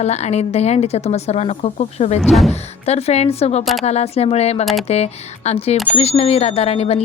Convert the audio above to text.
आणि दहीहंडीच्या तुम्हा सर्वांना खूप खूप शुभेच्छा. तर फ्रेंड्स, गोपाळकाला असल्यामुळे बघा इथे आमची कृष्णवी राधाराणी बनली.